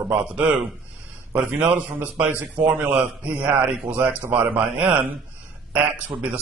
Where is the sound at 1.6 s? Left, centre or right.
Right.